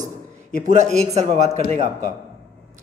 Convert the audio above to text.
ये पूरा एक साल बर्बाद कर देगा आपका।